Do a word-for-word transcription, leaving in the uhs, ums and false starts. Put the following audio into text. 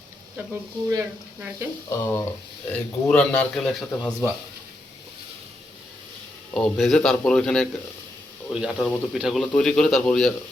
তারপর গুড় আর নারকেল। ও, এই গুড় আর নারকেল একসাথে ভাজবা? ও, ভেজে তারপর ওইখানে ওই আটার মতো পিঠাগুলো তৈরি করে তারপর।